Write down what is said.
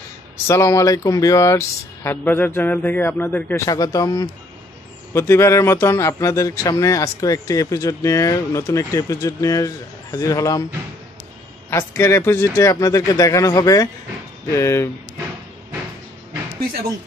সালাম আলাইকুম ভিউয়ার্স, হাটবাজার চ্যানেল থেকে আপনাদেরকে স্বাগতম। প্রতিবারের মতন আপনাদের সামনে আজকেও একটি এপিসোড নিয়ে, নতুন একটি এপিসোড নিয়ে হাজির হলাম। আজকের এপিসোডে আপনাদেরকে দেখানো হবে পিস এবং।